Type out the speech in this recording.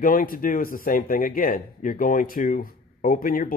Going to do is the same thing again. You're going to open your